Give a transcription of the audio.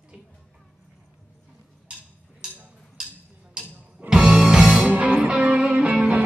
Sì.